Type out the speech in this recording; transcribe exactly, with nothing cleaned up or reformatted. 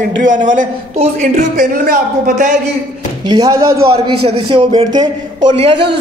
Interview आने वाले हैं। तो उस इंटरव्यू पैनल में आपको पता है कि लिहाजा जो आरबीआई सदस्य वो बैठते हैं और लिहाजा जो।